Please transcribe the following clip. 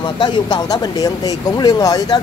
Mà có yêu cầu tới bệnh viện thì cũng liên hệ tới.